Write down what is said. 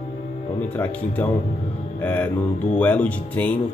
Vamos entrar aqui então num duelo de treino.